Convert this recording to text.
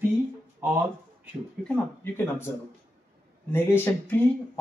P or Q. You can observe negation P.